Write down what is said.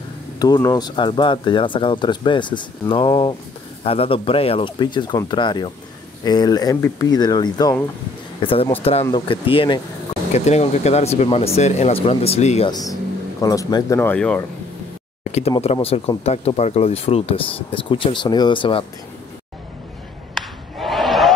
Turnos al bate, ya la ha sacado tres veces. No ha dado break a los pitchers contrarios. El MVP de la Lidom está demostrando que tiene con qué quedarse y permanecer en las Grandes Ligas con los Mets de Nueva York. Aquí te mostramos el contacto para que lo disfrutes. Escucha el sonido de ese bate.